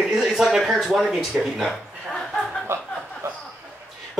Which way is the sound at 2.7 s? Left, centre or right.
Right.